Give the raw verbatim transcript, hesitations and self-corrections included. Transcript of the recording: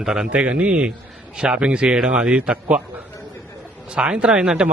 ఉంటారు. అంతేగాని షాపింగ్ చేయడం అది తక్కువ. సాయంత్రం ఏంటంటే.